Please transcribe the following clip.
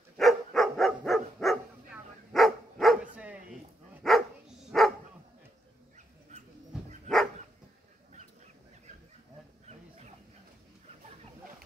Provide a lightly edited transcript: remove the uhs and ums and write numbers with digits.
Dove sei?